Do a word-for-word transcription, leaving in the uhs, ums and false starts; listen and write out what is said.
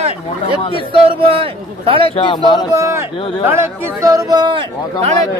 इक्कीस सौ रुपए, साढ़े इक्कीस सौ रुपए, साढ़े इक्कीस सौ रुपए, साढ़े।